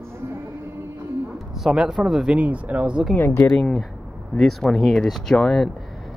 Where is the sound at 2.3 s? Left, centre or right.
Right.